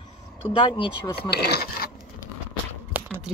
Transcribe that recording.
Туда нечего смотреть. Смотрите.